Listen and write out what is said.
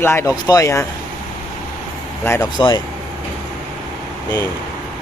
ลายดอกสร้อยฮะ ลายดอกสร้อย นี่